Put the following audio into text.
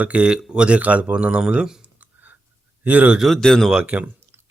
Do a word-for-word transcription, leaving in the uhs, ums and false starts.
ఉదయకాలపు వందనములు. ఈరోజు దేవుని వాక్యం.